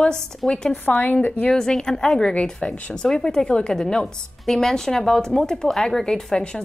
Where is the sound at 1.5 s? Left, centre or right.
Centre.